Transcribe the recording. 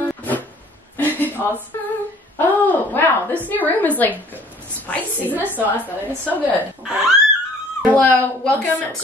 Awesome. Oh, wow. This new room is like spicy. Isn't it so aesthetic? It's so good. Hello, welcome.